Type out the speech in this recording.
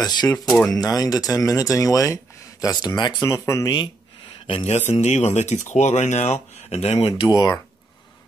I shoot for 9 to 10 minutes anyway. That's the maximum for me. And yes, indeed, we're going to let these cool right now. And then we're going to do our